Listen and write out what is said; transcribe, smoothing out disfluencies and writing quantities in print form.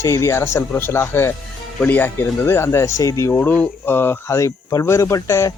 செய்தி அரசல் புரசலாக வெளியாகி இருந்தது. அந்த செய்தியோடு அதை பல்வேறுபட்ட